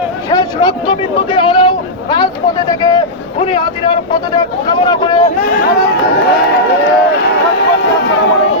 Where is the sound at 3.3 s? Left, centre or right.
Left.